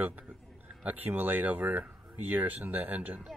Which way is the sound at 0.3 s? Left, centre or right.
Right.